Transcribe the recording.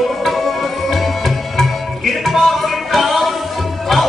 کرپا۔